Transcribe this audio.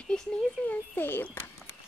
Ich sneeze safe.